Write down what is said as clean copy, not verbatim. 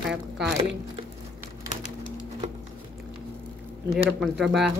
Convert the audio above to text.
Kaya kakain. Ang hirap magtrabaho.